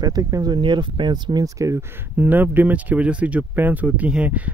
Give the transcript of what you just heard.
Pethick pens और nerve pens means के nerve damage की वजह से जो पेन्स होती हैं।